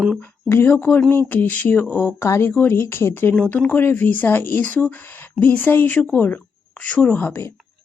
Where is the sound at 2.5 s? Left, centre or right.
Left.